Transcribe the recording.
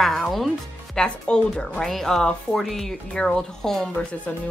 That's older, right? A 40-year-old home versus a new